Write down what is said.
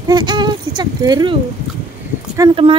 Dicat baru. Kan kemarin.